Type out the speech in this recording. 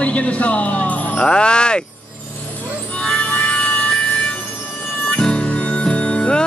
はい。